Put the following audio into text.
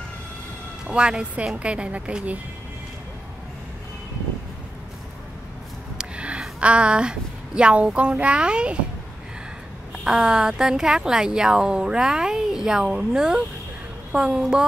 Qua đây xem cây này là cây gì. Dầu con rái, tên khác là dầu rái, dầu nước, phân bón.